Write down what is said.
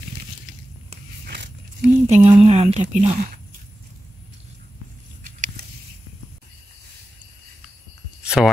มีแต่งามๆ จ้ะพี่น้อง